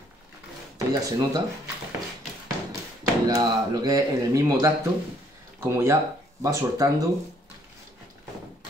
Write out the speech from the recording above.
Esto ya se nota en lo que es en el mismo tacto, como ya va soltando.